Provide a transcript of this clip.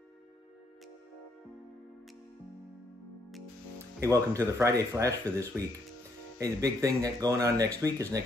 Hey, welcome to the Friday Flash for this week. Hey, the big thing that's going on next week is next